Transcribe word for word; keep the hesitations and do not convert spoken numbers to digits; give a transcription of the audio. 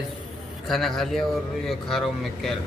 खाना खा लिया और ये खा रहा हूँ मैं केला।